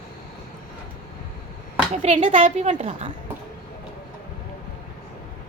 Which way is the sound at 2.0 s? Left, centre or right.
Right.